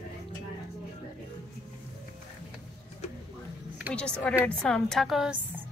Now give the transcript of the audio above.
We just ordered some tacos.